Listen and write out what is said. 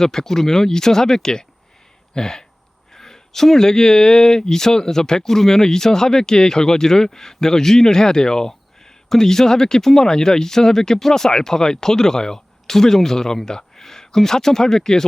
100그루면은 2,400개. 예. 24개에 100그루면은 2,400개의 결과지를 내가 유인을 해야 돼요. 근데 2,400개 뿐만 아니라 2,400개 플러스 알파가 더 들어가요. 2배 정도 더 들어갑니다. 그럼 4,800개에서